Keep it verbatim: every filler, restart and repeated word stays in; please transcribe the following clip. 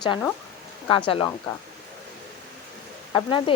কুচানো কাঁচা লঙ্কা। আপনাদের।